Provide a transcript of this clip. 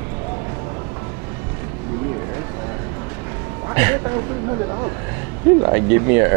Why everything $300? You like, give me an